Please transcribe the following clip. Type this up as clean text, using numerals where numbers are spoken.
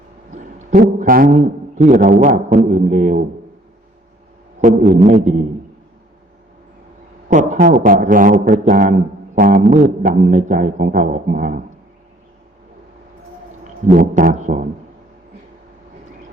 ทุกครั้งที่เราว่าคนอื่นเลว คนอื่นไม่ดี ก็เท่ากับเราประจานความมืดดำในใจของเราออกมา หลวงตาสอน